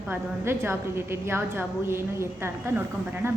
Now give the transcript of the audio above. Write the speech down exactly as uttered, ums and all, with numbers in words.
ಅದು ಅಂದರೆ job related, ಯಾವ ಜಾಬು, ಏನು ಎತ್ತ ಅಂತ ನೋಡ್ಕೊಂಬರೋಣ.